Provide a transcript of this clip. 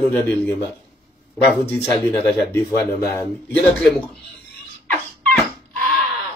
Nou tande l gen mal. Ou pa fouti salye Natacha 2 fwa nan Miami. Gen nan klè m.